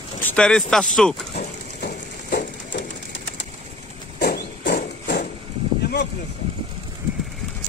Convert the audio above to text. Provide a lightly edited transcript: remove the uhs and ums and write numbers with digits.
400 sztuk. Nie mokre są.